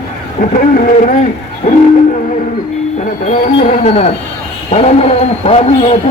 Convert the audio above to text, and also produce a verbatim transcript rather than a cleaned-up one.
குப்பையில் உயர்வு, குடியிருப்பு உயர்வு என பல இருந்தன. பழங்களையும் பாதுகாப்பு.